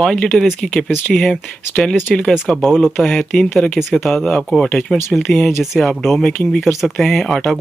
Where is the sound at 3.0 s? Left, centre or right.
Centre.